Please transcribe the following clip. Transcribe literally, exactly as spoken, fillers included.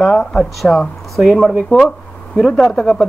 ಅಚ್ಚಾ. So ಏನು ಮಾಡಬೇಕು? ವಿರುದ್ಧಾರ್ಥಕ ಪದ.